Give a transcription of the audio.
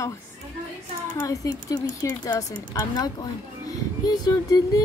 I think to be here doesn't. I'm not going. Here's your delivery.